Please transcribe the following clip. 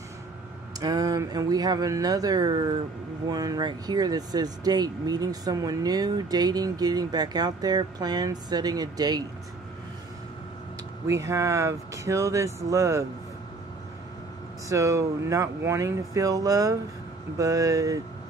And we have another one right here that says date, meeting someone new, dating, getting back out there, plan, setting a date. We have kill this love. So not wanting to feel love, but